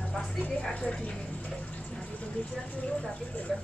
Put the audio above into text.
Pasti dia ada di pencucian dulu, tapi.